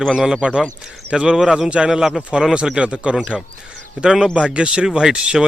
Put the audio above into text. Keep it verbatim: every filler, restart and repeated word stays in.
बांधवांना पाठवा. त्याचबरोबर अजून चॅनलला आपलं फॉलो नसेल केलं तर करून ठेवा. मित्रांनो, भाग्यश्री व्हाईट.